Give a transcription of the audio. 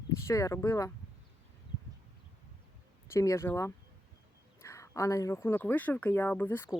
Що я робила, чим я жила. А на рахунок вишивки я обов'язково.